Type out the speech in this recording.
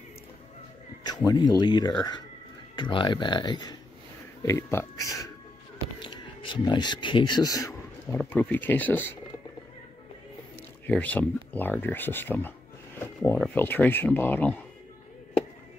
20-liter dry bag, $8. Some nice cases, waterproofy cases. Here's some larger system water filtration bottle.